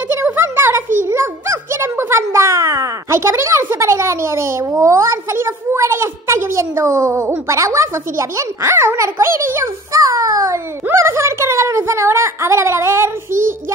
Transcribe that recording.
Tiene bufanda, ahora sí, los dos tienen bufanda. Hay que abrigarse para ir a la nieve. ¡Oh, han salido fuera y está lloviendo! ¿Un paraguas os iría bien? ¡Ah, un arcoíris y un sol! Vamos a ver qué regalo nos dan ahora. A ver, a ver, a ver. Sí, ya.